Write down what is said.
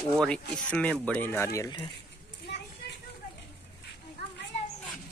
और इसमें बड़े नारियल है।